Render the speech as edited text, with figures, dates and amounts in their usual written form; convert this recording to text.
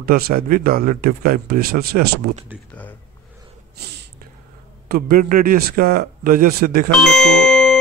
Side भी nylon tape का impression से स्मूथ दिखता है। तो बेंड रेडियस का नज़र से देखा जाए तो।